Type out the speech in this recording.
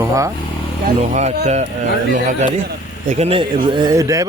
নোহা একটা নোহা গাড়ি। এখানে ড্রাইভার।